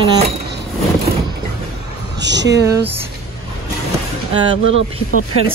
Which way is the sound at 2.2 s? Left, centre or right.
Right.